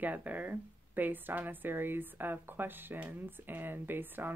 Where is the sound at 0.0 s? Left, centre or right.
Right.